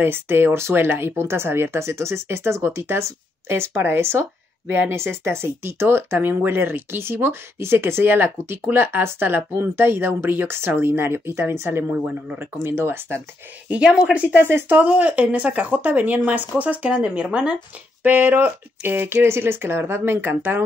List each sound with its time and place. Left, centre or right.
0.0 s speech: right
13.7 s a woman's voice: centre
14.4 s speech: right
14.9 s speech: centre